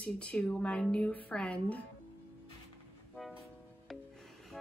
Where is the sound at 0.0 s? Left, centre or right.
Left.